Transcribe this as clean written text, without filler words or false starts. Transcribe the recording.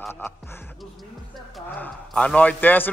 Nos mínimos detalhes. Anoitece.